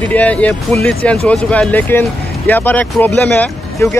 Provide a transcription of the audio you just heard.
दिया है, ये फुल्ली चेंज हो चुका है। लेकिन यहाँ पर एक प्रॉब्लम है, क्योंकि।